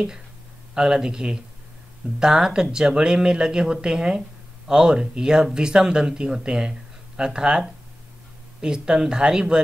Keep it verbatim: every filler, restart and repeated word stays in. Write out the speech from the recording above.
अगला देखिए, दांत जबड़े में लगे होते हैं और यह विषमदंती होते हैं, अर्थात स्तनधारी वर्ग।